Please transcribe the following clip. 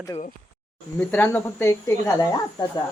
मित्रांनो, फक्त एक टेक झालाय हा आत्ताचा.